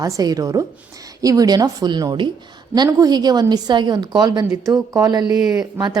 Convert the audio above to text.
ಆಸೆ ಇರೋರು ಈ ವಿಡಿಯೋನ ಫುಲ್ ನೋಡಿ. ನನಗೂ ಹೀಗೆ ಒಂದು ಮಿಸ್ ಆಗಿ ಒಂದು ಕಾಲ್ ಬಂದಿತ್ತು. ಕಾಲಲ್ಲಿ ಮಾತಾಡ.